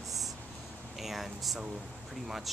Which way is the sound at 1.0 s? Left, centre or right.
Centre.